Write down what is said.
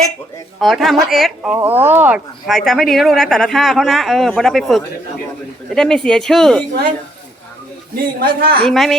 อ๋อท่ามดเอ็กซ์อ๋อ ถ่ายจำให้ดีนะลูกนะแต่ละท่าเขานะเออพอเราไปฝึก จะได้ไม่เสียชื่อ มีอีกไหม มีอีกไหมท่า มีไหมมี